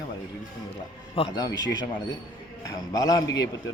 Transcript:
Release பண்ணி விடுறா. அதுதான் விசேஷமானது. பாலாம்பிகையை பொறுத்த.